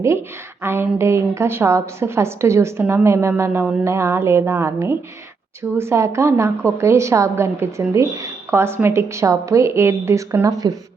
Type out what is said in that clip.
And ఇంకా shops first చూస్తున్నాం ఏమేమైనా ఉన్నాయా లేదా అని. చూసాక నాకు ఒకే షాప్ కనిపించింది, కాస్మెటిక్ షాప్. ఏది తీసుకున్నా.